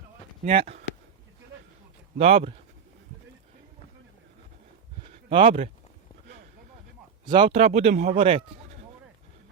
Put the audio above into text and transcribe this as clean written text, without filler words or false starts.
Ні. Добре. Добре. Завтра будемо говорити.